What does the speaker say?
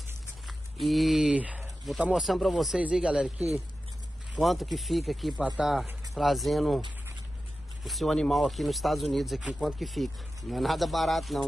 E vou estar mostrando pra vocês aí, galera, que quanto que fica aqui pra tá trazendo o seu animal aqui nos Estados Unidos aqui, quanto que fica. Não é nada barato não.